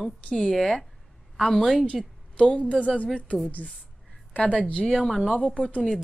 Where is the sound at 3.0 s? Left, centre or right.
Left.